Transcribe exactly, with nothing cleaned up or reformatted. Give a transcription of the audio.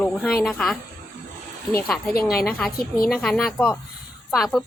ลงให้นะคะ เนี่ยค่ะ ถ้ายังไงนะคะ คลิปนี้นะคะนาก็ ฝาก